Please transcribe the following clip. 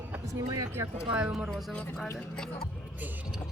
Зніми, як я купаю морозиво в каві.